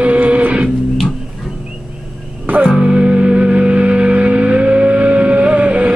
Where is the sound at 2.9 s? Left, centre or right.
Right.